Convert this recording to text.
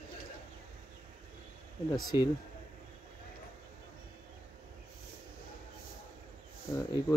এটা সিল। এই।